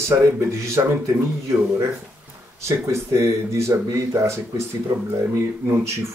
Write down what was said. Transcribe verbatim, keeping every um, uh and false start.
Sarebbe decisamente migliore se queste disabilità, se questi problemi non ci fossero.